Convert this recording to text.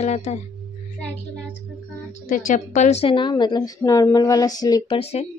चलाता है। साइकिल आजकल कहाँ तो चप्पल से ना, मतलब नॉर्मल वाला स्लीपर से।